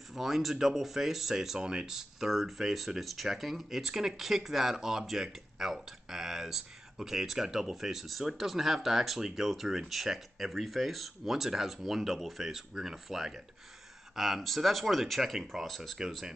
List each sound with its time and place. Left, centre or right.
0.1 s speech: centre